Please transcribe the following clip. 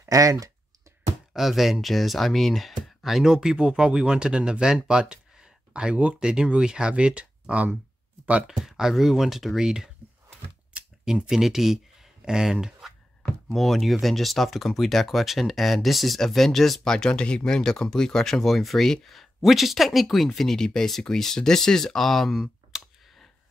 And Avengers. I mean, I know people probably wanted an event, but I looked, they didn't really have it. But I really wanted to read Infinity and more New Avengers stuff to complete that collection. And this is Avengers by Jonathan Hickman, the complete collection, volume 3, which is technically Infinity, basically. So this is